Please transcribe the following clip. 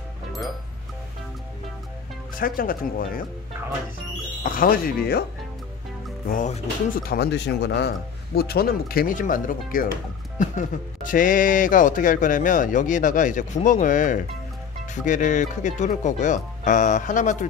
이거요? 사육장 같은 거예요? 강아지 집이요. 아, 강아지 집이에요? 야, 이거 손수 다 만드시는구나. 뭐 저는 뭐 개미집 만들어 볼게요, 여러분. 제가 어떻게 할 거냐면 여기에다가 이제 구멍을 두 개를 크게 뚫을 거고요. 아, 하나만 뚫.